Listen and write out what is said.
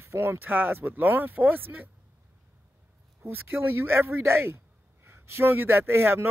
Form ties with law enforcement who's killing you every day, showing you that they have no